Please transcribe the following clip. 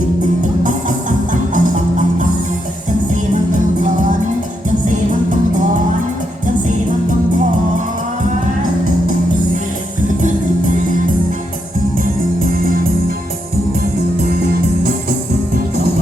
จังสีมันต้องถอน จังสีมันต้องถอน จังสีมันต้องถอน